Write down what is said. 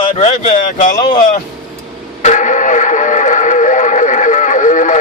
Right back. Aloha.